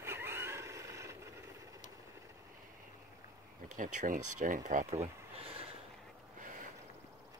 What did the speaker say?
I can't trim the steering properly.